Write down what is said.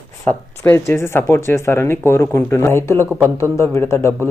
Subscribe చేసి support చేస్తారని కోరుకుంటున్నాను. రైతులకు 19వ విడత డబ్బులు.